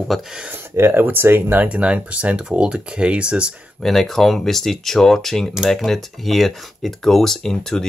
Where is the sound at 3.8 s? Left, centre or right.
Centre.